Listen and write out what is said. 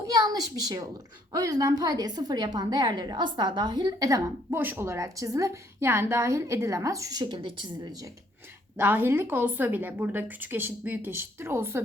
Yanlış bir şey olur. O yüzden paydayı 0 yapan değerleri asla dahil edemem. Boş olarak çizilir. Yani dahil edilemez. Şu şekilde çizilecek. Dahillik olsa bile burada küçük eşit büyük eşittir olsa.